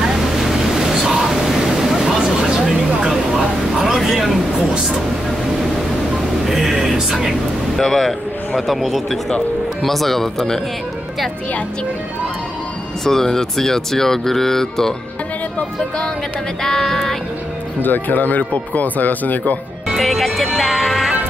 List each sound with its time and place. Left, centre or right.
0.0 s waves: centre
3.0 s a sound: centre
6.4 s music: centre
7.7 s music: centre
8.5 s speech: centre
13.0 s speech: centre
16.6 s speech: centre
17.8 s speech: left
19.9 s music: centre